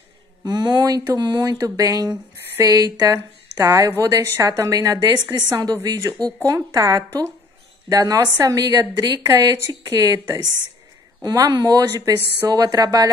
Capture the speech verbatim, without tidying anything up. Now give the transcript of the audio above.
Muito, muito bem feita, tá? Eu vou deixar também na descrição do vídeo o contato da nossa amiga Drica Etiquetas. Um amor de pessoa, trabalha